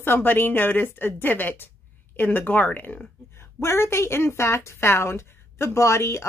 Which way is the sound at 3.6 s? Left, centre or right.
Left.